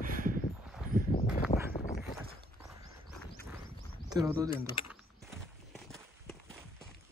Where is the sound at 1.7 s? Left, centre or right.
Left.